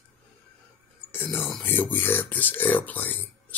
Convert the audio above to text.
And here we have this airplane.